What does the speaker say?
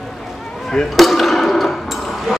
Yeah.